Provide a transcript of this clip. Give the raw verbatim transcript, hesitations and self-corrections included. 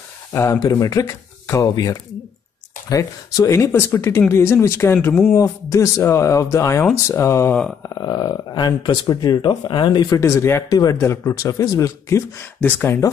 uh, amperometric curve here, right? So any precipitating reagent which can remove of this uh, of the ions uh, uh, and precipitate it off, and if it is reactive at the electrode surface, will give this kind of